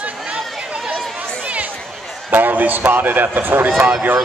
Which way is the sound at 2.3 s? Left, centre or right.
Right.